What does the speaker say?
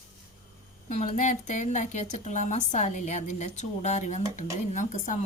നമ്മൾ നേരത്തെ ഉണ്ടാക്കി വെച്ചിട്ടുള്ള മസാലയില്ലേ, അതിന്റെ ചൂടാറി വന്നിട്ടുണ്ട്. ഇനി നമുക്ക്